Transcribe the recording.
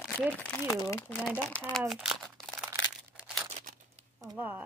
good few, because I don't have a lot.